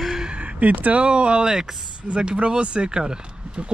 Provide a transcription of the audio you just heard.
Então, Alex, isso aqui pra você, cara. Eu